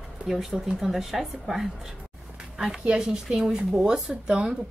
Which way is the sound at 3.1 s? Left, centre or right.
Centre.